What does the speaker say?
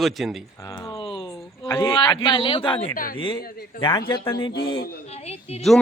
వచ్చింది. అది అటు ఇటు ఊగుతాంది ఏంటి? అది డాన్స్ చేస్తుంది ఏంటి? జూమ్.